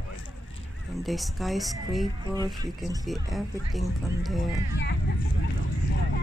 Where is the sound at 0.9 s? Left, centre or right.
Centre.